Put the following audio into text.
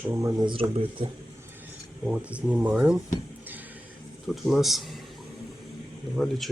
Що в мене зробити? От, знімаємо. Тут у нас два.